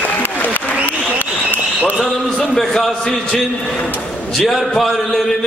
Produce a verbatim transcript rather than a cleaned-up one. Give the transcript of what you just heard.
Vatanımızın bekası için ciğerparelerini